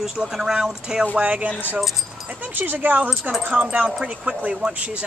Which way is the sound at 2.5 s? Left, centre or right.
Right.